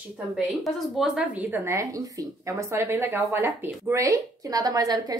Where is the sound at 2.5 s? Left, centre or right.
Right.